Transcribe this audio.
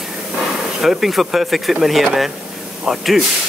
Hoping for perfect fitment here, man. Oh, dude.